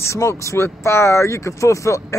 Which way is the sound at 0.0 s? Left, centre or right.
Left.